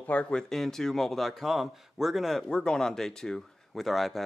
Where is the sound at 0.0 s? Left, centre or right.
Left.